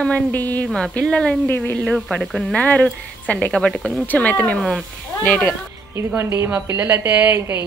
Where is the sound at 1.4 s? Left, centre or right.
Left.